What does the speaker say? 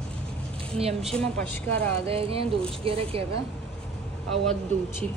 نی ہمشی ما پشکا را دئیگیں دوچگر ءِ کرا، آ وت دوچی۔